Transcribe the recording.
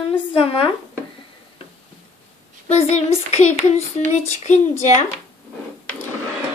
Zaman buzzer'ımız 40'ın üstüne çıkınca.